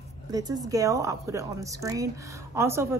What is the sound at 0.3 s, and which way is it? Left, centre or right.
Speech, centre.